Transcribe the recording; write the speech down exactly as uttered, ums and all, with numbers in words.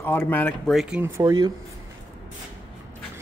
Automatic braking for you.